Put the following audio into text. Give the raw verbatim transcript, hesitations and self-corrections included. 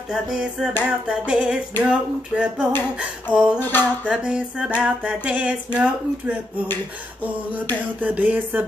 The bass, about the bass, no treble. All about the bass, about the bass, no treble. All about the bass.